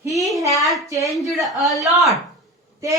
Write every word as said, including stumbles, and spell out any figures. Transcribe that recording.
He has changed a lot. ते.